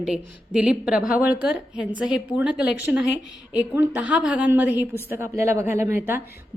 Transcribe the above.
दिलीप प्रभावळकर यांचं हे पूर्ण कलेक्शन आहे. एकूण 10 भागांमध्ये ही पुस्तकं आपल्याला बघायला मिळतात.